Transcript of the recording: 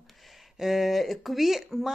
Qui.